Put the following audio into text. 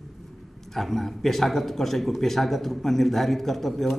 आफ्ना पेसागत, कसैको पेसागत रूपमा निर्धारित कर्तव्य।